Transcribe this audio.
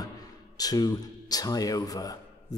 to tie over.